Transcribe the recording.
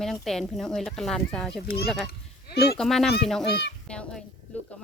แม่น้องแตนพี่น้องเอ้ยแล้วก็หลานสาวชะบิวแล้วก็ลูกก็มานำพี่น้องเอ้ยพี่น้องเอ้ยลูกก็